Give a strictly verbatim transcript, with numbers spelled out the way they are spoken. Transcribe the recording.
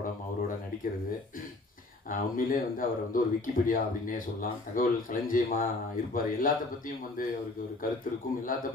படம் அவரோட நடிக்கிறது. ஆஹ் உண்மையிலே வந்து அவர் வந்து ஒரு விக்கிபீடியா அப்படின்னே சொல்லலாம். தகவல் களஞ்சியமாக இருப்பார். எல்லாத்த பற்றியும் வந்து அவருக்கு ஒரு கருத்து இருக்கும். எல்லாத்த.